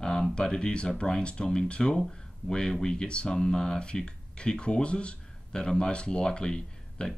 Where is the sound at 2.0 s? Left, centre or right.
Centre.